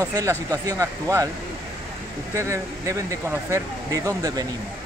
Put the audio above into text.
Conocer la situación actual, ustedes deben de conocer de dónde venimos.